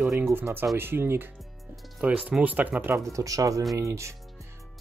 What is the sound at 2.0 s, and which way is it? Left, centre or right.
Speech, centre.